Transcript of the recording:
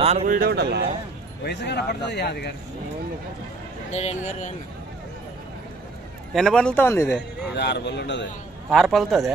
ఎన్ని పనులతో ఉంది ఇది? 6 పళ్ళు ఉండదు. 6 పళ్ళతో.